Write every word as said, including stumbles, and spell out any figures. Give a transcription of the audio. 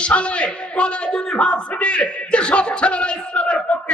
সালে কলেজ ইউনিভার্সিটির যেসব ছেলেরা ইসলামের পক্ষে।